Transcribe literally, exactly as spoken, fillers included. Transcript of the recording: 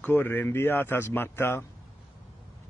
Corre inviata smattà.